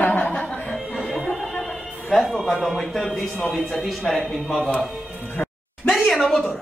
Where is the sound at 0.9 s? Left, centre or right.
Centre.